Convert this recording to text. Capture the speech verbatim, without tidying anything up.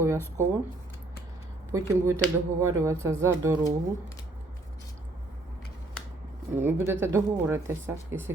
Обов'язково. Потім будете договарюватися за дорогу. Будете договоритися, якщо.